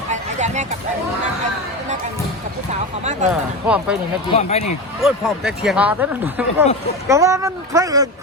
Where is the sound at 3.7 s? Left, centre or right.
Centre.